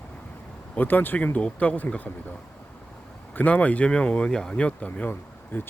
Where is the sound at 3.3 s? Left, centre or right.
Left.